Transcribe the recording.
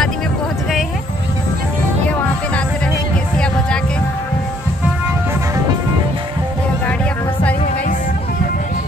शादी में पहुंच गए हैं। ये वहाँ पे नाच रहे हैं केसिया बजा के। ये गाड़ियाँ बहुत सारी है गाइस।